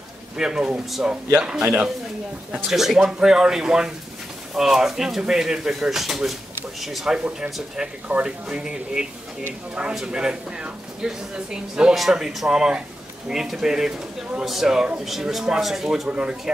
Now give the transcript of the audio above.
We have no room, so. Yep, I know. That's great. just One priority, one intubated because she's hypotensive, tachycardic, breathing at eight times a minute. Yours is the same Low extremity trauma. We intubated. Was if she responds to fluids, we're going to.